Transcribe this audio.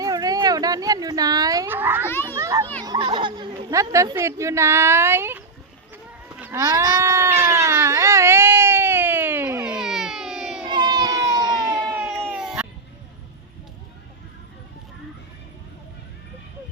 เร็วเร็วดาเนียนอยู่ไหน นัทสิทธิ์อยู่ไหน เอ้ย